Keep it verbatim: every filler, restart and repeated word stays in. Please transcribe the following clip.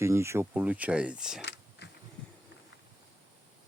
Нічого виходить.